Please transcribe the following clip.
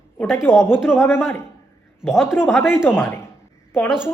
ওটা কি অভদ্রভাবে মারে? ভদ্রভাবেই তো মারে। পড়াশোনা।